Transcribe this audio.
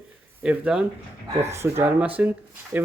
evdən qoxusu gəlməsin.